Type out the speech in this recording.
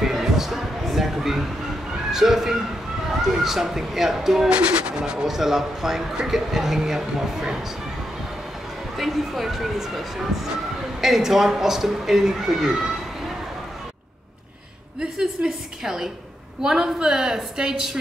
Family, Austin, and that could be surfing, doing something outdoors, and I also love playing cricket and hanging out with my friends. Thank you for answering these questions. Anytime, Austin, anything for you. This is Miss Kelly, one of the Stage 3